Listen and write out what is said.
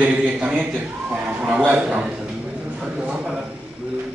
Direttamente con una webcam.